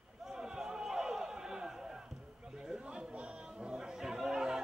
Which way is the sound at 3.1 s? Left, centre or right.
Right.